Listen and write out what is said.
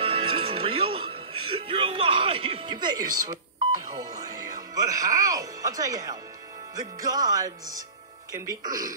Is this real? You're alive! You bet your sweet hole I am. But how? I'll tell you how. The gods can be.